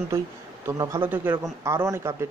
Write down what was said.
তোমরা ভালো থেকো, এরকম আরও অনেক আপডেট।